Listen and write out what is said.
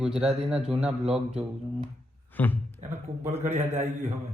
ગુજરાતીના જૂના બ્લોગ જોઉં છું. એને કુંભલગઢ યાદ આવી ગયું હવે.